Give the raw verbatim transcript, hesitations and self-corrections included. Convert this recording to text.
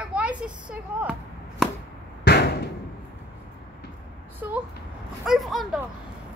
Why is this so hard? So, over under.